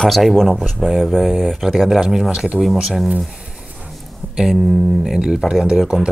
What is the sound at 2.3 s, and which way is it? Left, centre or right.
Speech, centre.